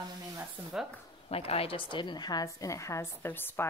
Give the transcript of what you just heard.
Mermaid lesson book, like I just did, and it has the spiral.